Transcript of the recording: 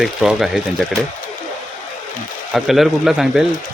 एक फ्रॉक आहे त्यांच्याकडे. हा कलर कुठला सांगता येईल?